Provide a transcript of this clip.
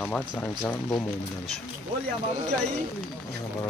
Марҳамат, занг бизананд, бо муомила мешавад.